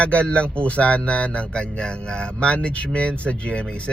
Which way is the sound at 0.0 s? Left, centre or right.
Left.